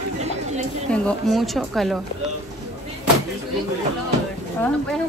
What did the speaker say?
Tengo mucho calor. ¿Ah?